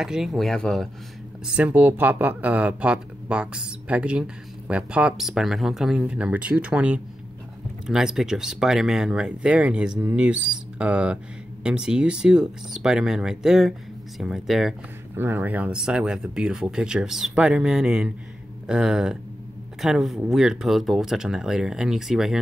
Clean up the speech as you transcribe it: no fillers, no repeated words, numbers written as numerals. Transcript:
Packaging, we have a simple pop box packaging. We have Pop, Spider-Man Homecoming, number 220. Nice picture of Spider-Man right there in his new MCU suit. Spider-Man right there. See him right there. And then right here on the side, we have the beautiful picture of Spider-Man in a kind of weird pose, but we'll touch on that later. And you can see right here.